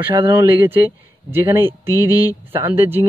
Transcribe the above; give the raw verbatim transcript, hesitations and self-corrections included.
অসাধারণ লেগেছে, যেখানে তিরি, চাঁদের ঝিঙে।